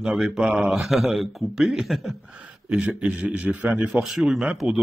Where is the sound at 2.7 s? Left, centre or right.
Right.